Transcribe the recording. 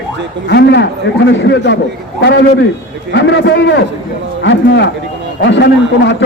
আমরা এখানে শুয়ে যাব। তারা যদি আমরা বলবো আপনারা অশালীন কোনো।